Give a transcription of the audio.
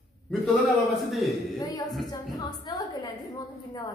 Mübtədanın əlavəsi deyil. Mən yazacağam ki, hansını əlaqələndirim, onun birini.